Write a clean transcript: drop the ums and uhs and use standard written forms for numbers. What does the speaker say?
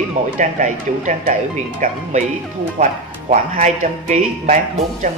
Mỗi trang trại, chủ trang trại ở huyện Cẩm Mỹ thu hoạch khoảng 200 kg, bán 400.